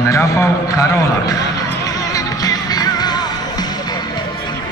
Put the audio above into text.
Rafał Karolak.